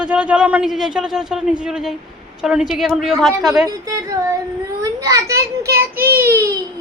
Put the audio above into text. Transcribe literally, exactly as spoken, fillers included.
চলো চলো আমরা নিচে যাই, চলো চলো চলো নিচে চলে যাই। চলো নিচে গিয়ে এখন রিও ভাত খাবে। নুন খেয়েছি।